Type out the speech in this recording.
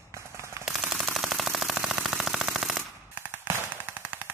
(no speech)